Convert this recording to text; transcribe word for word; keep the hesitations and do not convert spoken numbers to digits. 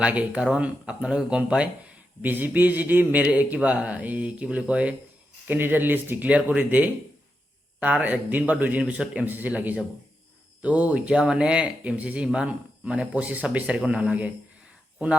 নালাগে, কাৰণ আপোনালোকে গম পায়, বিজেপি যদি মেৰে কিবা এই কি বুলি কয়, candidate list declare কৰি দিয়ে, তাৰ একদিন বা দুইদিন পিছত M C C লাগি যাব। তো এতিয়া মানে M C C ইমান মানে পঁচিছ ছাব্বিছ তাৰিখত নালাগে। শুনা।